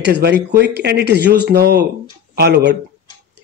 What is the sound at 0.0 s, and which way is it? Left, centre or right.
Speech, right.